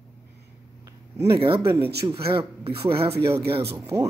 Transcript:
Nigga, I've been the truth before half of y'all guys were born.